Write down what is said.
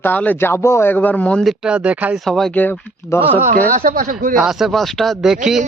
তাহলে যাব একবার মন্দিরটা দেখাই সবাইকে, দর্শককে, আশেপাশটা দেখি।